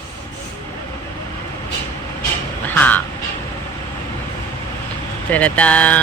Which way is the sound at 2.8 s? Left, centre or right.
Centre.